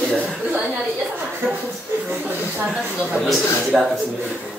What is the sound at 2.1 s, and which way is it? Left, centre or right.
Speech, right.